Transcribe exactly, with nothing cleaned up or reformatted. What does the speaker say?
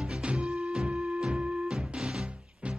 (no speech)